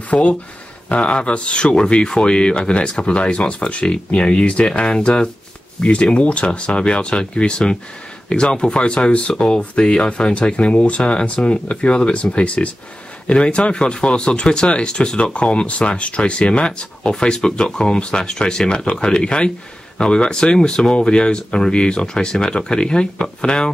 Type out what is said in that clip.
4. I have a short review for you over the next couple of days once I've actually, you know, used it and used it in water, so I'll be able to give you some example photos of the iPhone taken in water and a few other bits and pieces. In the meantime, if you want to follow us on Twitter, it's twitter.com/tracyandmatt or facebook.com/tracyandmatt.co.uk. I'll be back soon with some more videos and reviews on tracyandmatt.co.uk, but for now,